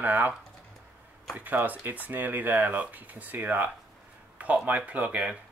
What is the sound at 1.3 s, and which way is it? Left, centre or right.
Speech, right.